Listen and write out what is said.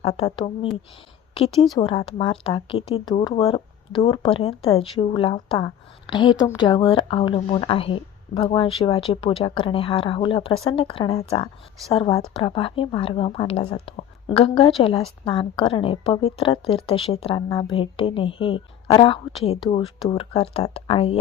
आता तुम्ही किती जोरात मारता, किती दूरपर्यंत जीव लावता हे तुमच्यावर अवलंबून आहे. भगवान शिवाची पूजा करणे हा राहूला प्रसन्न करण्याचा सर्वात प्रभावी मार्ग मानला जातो. गंगाजलात स्नान करणे, पवित्र तीर्थक्षेत्रांना भेट देणे हे राहूचे दोष दूर करतात आणि.